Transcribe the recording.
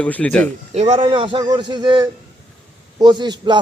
21 litre. এবার আমি আশা করছি যে 25 প্লাস।